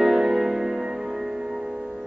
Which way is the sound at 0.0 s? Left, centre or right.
Centre.